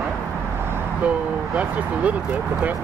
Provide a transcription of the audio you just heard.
So that's just a little bit, but that.